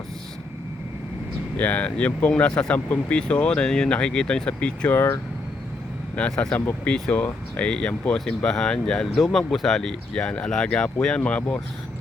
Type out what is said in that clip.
Yan, yung pong nasa 10 piso, na yung nakikita niyo sa picture, nasa 10 piso, ay yan po ang simbahan, yan, lumang gusali, yan, alaga po yan mga boss.